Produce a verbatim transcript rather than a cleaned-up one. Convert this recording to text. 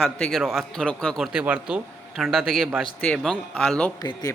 হাত থেকে আত্মরক্ষা করতে পারতো, ঠান্ডা থেকে বাঁচতে এবং আলো পেতে।